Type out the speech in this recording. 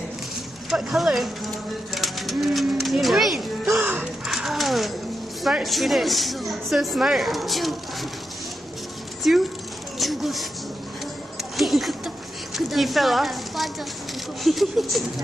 What color? Do you know? Green. Oh, smart student. So smart. Do? 죽었어. He fell off? 빠졌어.